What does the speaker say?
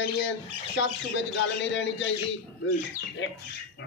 لینی ہے، شک شبے چ گل نہیں رہنی چاہیدی۔